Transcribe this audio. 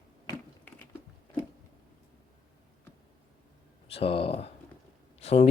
자,